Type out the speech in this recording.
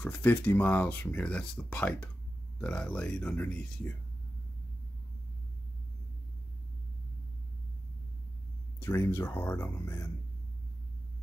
For 50 miles from here, that's the pipe that I laid underneath you. Dreams are hard on a man.